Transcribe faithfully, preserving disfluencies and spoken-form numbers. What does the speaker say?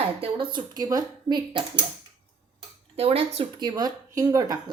आहे तेवढं चुटकीभर मीठ टाकलं, तेवढ्याच चुटकीभर हिंग टाकलं.